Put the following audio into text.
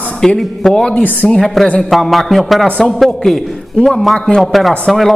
ele pode sim representar a máquina em operação, porque uma máquina em operação ela